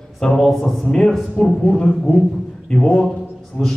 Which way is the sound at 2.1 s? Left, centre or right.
Left.